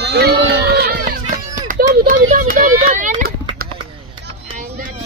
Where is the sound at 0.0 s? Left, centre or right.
Right.